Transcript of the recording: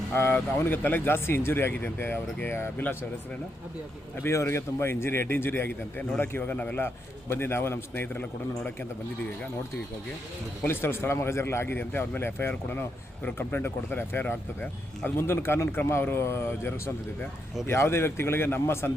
ಅವನಿಗೆ ತಲೆಗೆ ಜಾಸ್ತಿ ಇಂಜುರಿ ಆಗಿದೆ ಅಂತೆ. ಅವರಿಗೆ, ಅಭಿಲಾಷ್ ಅವರ ಹೆಸರೇನು, ಅಭಿ ಅವರಿಗೆ ತುಂಬ injury, head injury ಆಗಿದೆ ಅಂತೆ. ನೋಡೋಕೆ ಇವಾಗ ನಾವೆಲ್ಲ ಬಂದು, ನಾವು ನಮ್ಮ ಸ್ನೇಹಿತರೆಲ್ಲ ಕೂಡ ನೋಡೋಕ್ಕೆ ಅಂತ ಬಂದಿದ್ದೀವಿ. ಈಗ ನೋಡ್ತೀವಿ ಹೋಗಿ. ಪೊಲೀಸರು ಸ್ಥಳ ಮಹಜರೆಲ್ಲ ಆಗಿದೆ ಅಂತೆ. ಅವ್ರ ಮೇಲೆ FIR ಕೂಡ ಇವರು ಕಂಪ್ಲೇಂಟ್ ಕೊಡ್ತಾರೆ, FIR ಆಗ್ತದೆ. ಅದು ಮುಂದಿನ ಕಾನೂನು ಕ್ರಮ ಅವರು ಜರುಗಿಸುವಂಥದ್ದಿದೆ. ಯಾವುದೇ ವ್ಯಕ್ತಿಗಳಿಗೆ ನಮ್ಮ ಸಂದೇಶ.